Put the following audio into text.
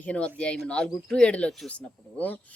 15వ అధ్యాయం 4-7లో చూసినప్పుడు.